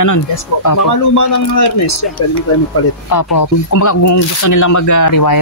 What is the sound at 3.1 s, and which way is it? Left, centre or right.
Speech, left.